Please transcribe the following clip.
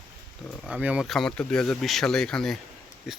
তো আমি আমার খামারটা 2020 সালে এখানে।